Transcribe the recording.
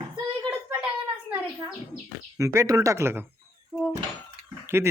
सगळीकडेच पटांगण असणार आहे का? पेट्रोल टाकलं का? हो. किती?